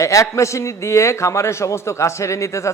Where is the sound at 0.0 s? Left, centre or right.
Left.